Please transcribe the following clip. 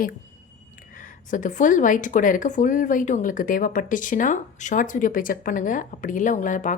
So இது full white கூட இருக்குது. ஃபுல் ஒயிட் உங்களுக்கு தேவைப்பட்டுச்சுன்னா ஷார்ட்ஸ் வீடியோ போய் செக் பண்ணுங்கள். அப்படி இல்லை உங்களால் பார்க்க.